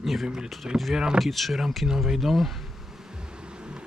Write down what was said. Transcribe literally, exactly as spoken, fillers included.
Nie wiem, ile tutaj, dwie ramki, trzy ramki nam wejdą.